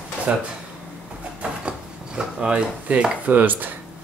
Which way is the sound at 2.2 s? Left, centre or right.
Centre.